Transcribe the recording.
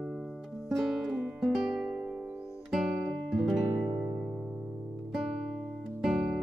(no speech)